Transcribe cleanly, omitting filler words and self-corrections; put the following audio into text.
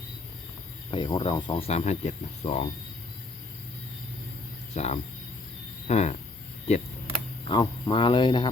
พระเอกของเรา2357นะ2 3 5 7เอามาเลยนะครับ